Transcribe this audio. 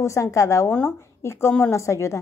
Usan cada uno y cómo nos ayudan.